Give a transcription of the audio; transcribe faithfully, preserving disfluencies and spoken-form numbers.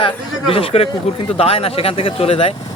বিশেষ করে কুকুর কিন্তু দাঁড়ায় না, সেখান থেকে চলে যায়।